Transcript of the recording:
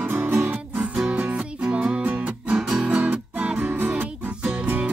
And the sun they fall. Front, back and take the.